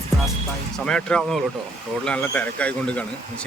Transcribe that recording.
സമയം 8:30 ആവുന്നുള്ളൂ കേട്ടോ. റോഡിൽ നല്ല തിരക്കായിക്കൊണ്ടിരിക്കുകയാണ്.